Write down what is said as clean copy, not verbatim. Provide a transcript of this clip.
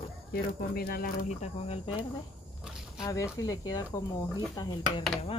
Quiero combinar la rojita con el verde. A ver si le queda como hojitas el verde abajo.